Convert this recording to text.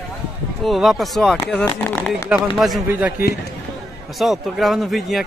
Olá pessoal, aqui é Zezinho Rodrigues gravando mais um vídeo aqui. Pessoal, tô gravando um vidinho aqui.